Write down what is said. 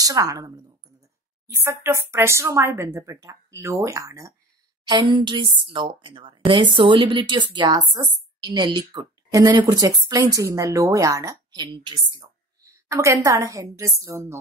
പ്രഷറാണ് നമ്മൾ നോക്കുന്നത്. Effect of പ്രഷറുമായി ബന്ധപ്പെട്ട ലോ ആണ് ഹെൻറീസ് ലോ എന്ന് പറയുന്നത്. അതായത് solubility of gases in a liquid എന്നതിനെ കുറിച്ച് എക്സ്പ്ലെയിൻ ചെയ്യുന്ന ലോ ആണ് ഹെൻറീസ് ലോ. നമുക്ക് എന്താണ് ഹെൻറീസ് ലോ എന്ന്.